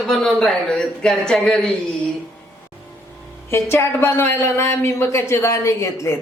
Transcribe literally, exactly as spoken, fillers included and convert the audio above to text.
बनवून राहिलोय घरच्या घरी. हे चाट बनवायला ना मी मकाचे दाणे घेतले.